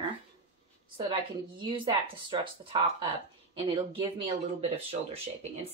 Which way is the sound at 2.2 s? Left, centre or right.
Centre.